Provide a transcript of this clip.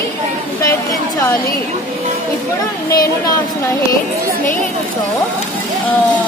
ప్రయత్నించాలి. ఇప్పుడు నేను నా స్నేహితులతో.